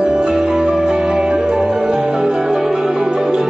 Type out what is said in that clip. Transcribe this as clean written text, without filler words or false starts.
(no speech)